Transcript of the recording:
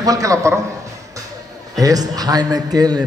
Fue el que la paró? Es Jaime Kelly.